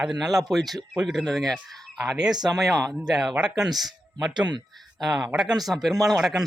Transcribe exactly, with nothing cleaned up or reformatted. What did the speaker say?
அது நல்லா போயிடுச்சு, போய்கிட்டு இருந்ததுங்க. அதே சமயம் இந்த வடக்கன்ஸ் மற்றும் வடக்கன்ஸ் தான், பெரும்பாலும் வடக்கன்ஸ்.